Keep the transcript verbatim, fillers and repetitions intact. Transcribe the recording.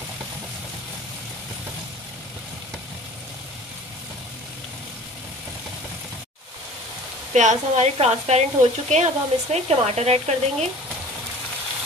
प्याज हमारे ट्रांसपेरेंट हो चुके हैं। अब हम इसमें टमाटर ऐड कर देंगे।